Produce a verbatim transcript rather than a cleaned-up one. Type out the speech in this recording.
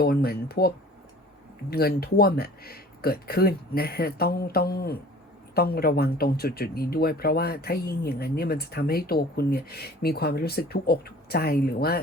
นเหมือนพวก เงินท่วมอะเกิดขึ้นนะฮะต้องต้อง ต้องระวังตรงจุดจุดนี้ด้วย เพราะว่าถ้ายิ่งอย่างนั้นเนี่ยมันจะทำให้ตัวคุณเนี่ยมีความรู้สึกทุกอกทุกใจหรือว่า